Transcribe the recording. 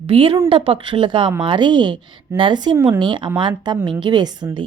బీరుండ పక్షులుగా మారి నరసింహుణ్ణి అమాంతం మింగివేస్తుంది.